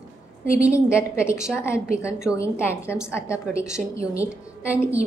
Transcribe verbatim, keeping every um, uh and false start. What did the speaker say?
Revealing that Pratiksha had begun throwing tantrums at the production unit and